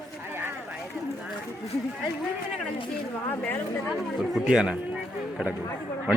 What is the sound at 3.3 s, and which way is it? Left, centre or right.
Speech, left.